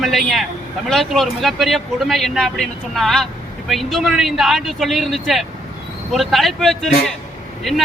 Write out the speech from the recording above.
இல்லைங்க. தமிழகத்தில் ஒரு மிகப்பெரிய கொடுமை என்ன அப்படின்னு சொன்னா, இப்ப இந்து முன்னணி இந்த ஆண்டு சொல்லி இருந்துச்சு, ஒரு தலைப்பு வச்சிருக்கு. என்ன?